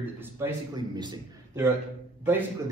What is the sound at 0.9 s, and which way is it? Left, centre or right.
Speech, centre.